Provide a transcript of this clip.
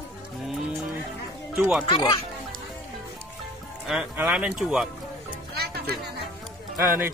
ជូរអត់ជូរអត់អាឡាមានជូរអត់ជូរអានេះ។